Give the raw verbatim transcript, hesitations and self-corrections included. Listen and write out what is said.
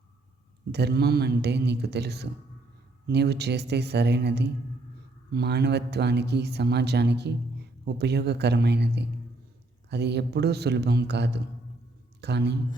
ధర్మం అంటే నీకు తెలుసు. నీవు చేస్తే సరైనది, మానవత్వానికి, సమాజానికి ఉపయోగకరమైనది. అది ఎప్పుడూ సులభం కాదు. కానీ.